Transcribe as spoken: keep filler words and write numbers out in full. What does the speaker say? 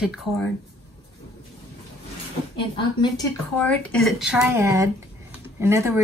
Chord. An augmented chord is a triad. In other words,